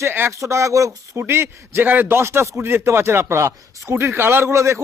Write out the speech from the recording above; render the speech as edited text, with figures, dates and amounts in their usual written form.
100 টাকা করে স্কুটি, যেখানে 10টা স্কুটি দেখতে পাচ্ছেন আপনারা। স্কুটির কালারগুলো দেখুন।